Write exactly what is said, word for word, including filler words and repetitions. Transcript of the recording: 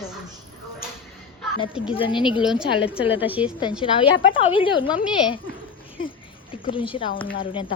ना तिघी जणी निघलो चालत चालत अशीच त्यांची राव या पण टॉवेल घेऊन मम्मी तिकडूनशी राऊंड मारून येतात.